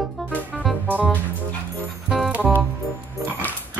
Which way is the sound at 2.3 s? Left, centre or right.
Centre.